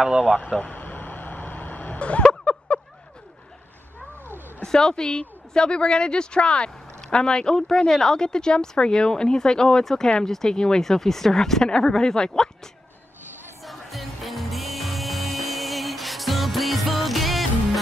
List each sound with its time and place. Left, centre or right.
0.0 s speech: centre
0.5 s speech: left
0.7 s vehicle: left
2.0 s a sound: left
4.6 s speech: centre
13.7 s music: centre